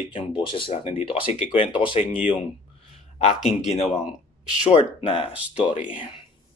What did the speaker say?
Yung boses natin dito kasi kikwento ko sa inyo yung aking ginawang short na story.